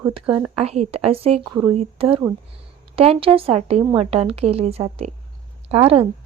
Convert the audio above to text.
भूतगण आहेत असे गृहीत धरून त्यांच्यासाठी मटण केले जाते, कारण.